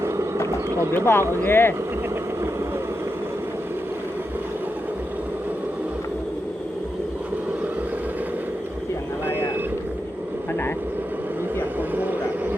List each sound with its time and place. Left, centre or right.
0.9 s speech: left